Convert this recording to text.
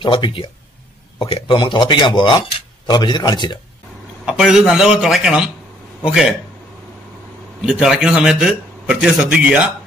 തിളപ്പിക്കുക. ഓക്കെ, അപ്പൊ നമുക്ക് തിളപ്പിക്കാൻ പോകാം. തിളപ്പിച്ചിട്ട് കാണിച്ചു തരാം. അപ്പോൾ ഇത് നല്ലപോലെ തിളയ്ക്കണം. ഓക്കെ, ഇത് തിളയ്ക്കുന്ന സമയത്ത് പ്രത്യേകം ശ്രദ്ധിക്കുക.